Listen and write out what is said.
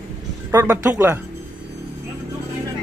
รถบรรทุกล่ะ